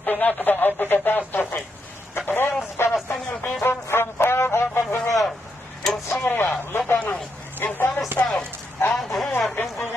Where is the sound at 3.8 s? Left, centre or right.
Left.